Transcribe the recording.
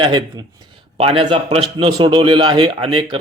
आहेत. पाण्याचा प्रश्न सोडवलेला आहे. अनेक.